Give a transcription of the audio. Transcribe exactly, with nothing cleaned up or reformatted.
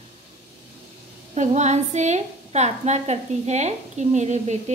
भगवान से प्रार्थना करती है कि मेरे बेटे।